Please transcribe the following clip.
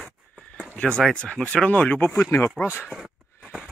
для зайца. Но все равно любопытный вопрос.